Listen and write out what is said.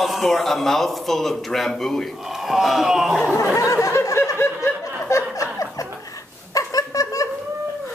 For a mouthful of Drambuie.